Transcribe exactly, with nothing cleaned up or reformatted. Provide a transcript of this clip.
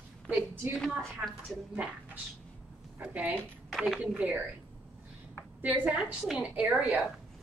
They do not have to match, okay? They can vary. There's actually an area.